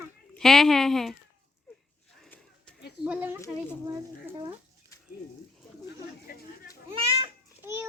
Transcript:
হ্যাঁ হ্যাঁ হ্যাঁ। বললাম না আমি তো। না।